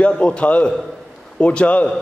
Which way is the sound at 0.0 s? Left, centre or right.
Centre.